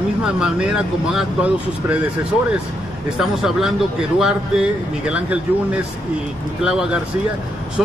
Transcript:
Misma manera como han actuado sus predecesores. Estamos hablando que Duarte, Miguel Ángel Yunes y Cuitláhuac García son